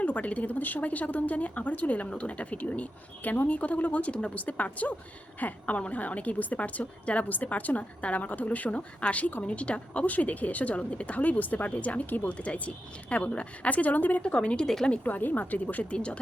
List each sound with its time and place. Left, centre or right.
0.0 s a woman's voice: left
14.2 s a woman's voice: left
15.0 s speech: left